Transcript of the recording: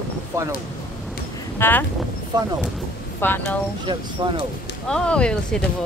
Funnel. Huh? Funnel. Funnel. Ship's funnel. Oh, we will see the